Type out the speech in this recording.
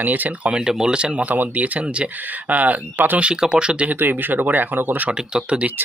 জানিয়েছেন, কমেন্টে বলেছেন, মতামত দিয়েছেন যে প্রাথমিক শিক্ষা পর্ষদ যেহেতু এই বিষয়ের উপরে এখনও কোনো সঠিক তথ্য দিচ্ছে।